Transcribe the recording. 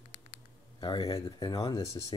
I already had the pin on. This is